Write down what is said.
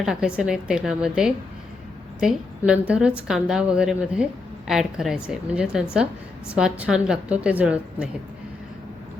टाकायचे नाहीत तेलामध्ये, ते नंतरच कांदा वगैरेमध्ये ॲड करायचे, म्हणजे त्यांचा स्वाद छान लागतो, ते जळत नाहीत.